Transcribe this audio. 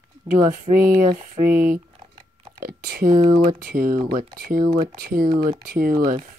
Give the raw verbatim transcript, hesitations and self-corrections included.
Do a three, a three, a two, a two, a two, a two, a two, a